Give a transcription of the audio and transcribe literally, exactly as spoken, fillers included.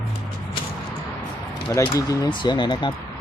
เวลายิงยิงเสียงหน่อยนะครับ